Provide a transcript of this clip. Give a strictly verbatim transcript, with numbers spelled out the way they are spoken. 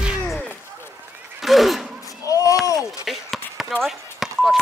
Oh! You know what? Fuck.